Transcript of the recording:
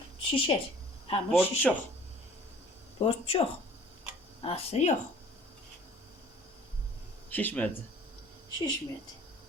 Şişer. Hamur şişer. Borç çok. Borç çok. Aslı yok. Şişmedi. Şişmedi.